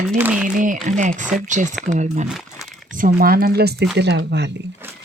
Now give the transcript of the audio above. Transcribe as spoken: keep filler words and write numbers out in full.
అన్నీ నేనే అని యాక్సెప్ట్ చేసుకోవాలి. మనం సమానంలో స్థితులు అవ్వాలి.